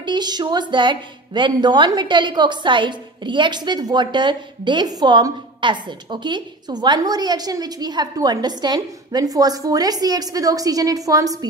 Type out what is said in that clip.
Shows that when non-metallic oxides reacts with water, they form acid. Okay, so one more reaction which we have to understand. When phosphorus reacts with oxygen, it forms